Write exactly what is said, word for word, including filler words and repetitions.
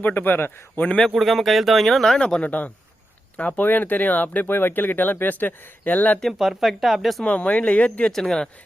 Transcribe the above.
போட்டு போயிடுறேன். ஒன்றுமே கொடுக்காம கையெழுத்து வாங்கினா நான் என்ன பண்ணட்டும்? அப்போவே எனக்கு தெரியும். அப்படியே போய் வக்கீல்கிட்ட எல்லாம் பேசிட்டு எல்லாத்தையும் பர்ஃபெக்டாக அப்படியே சும்மா மைண்டில் ஏற்றி வச்சுனுக்கிறேன்.